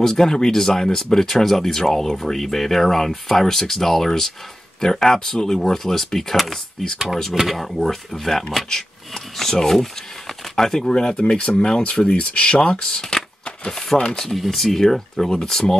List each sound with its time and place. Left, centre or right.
0.0 s speech: centre; by 12.7 s left
12.8 s speech: centre